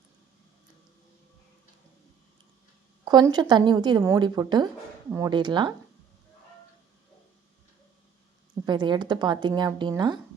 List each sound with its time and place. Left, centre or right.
3.0 s a woman's voice: centre
8.6 s a woman's voice: centre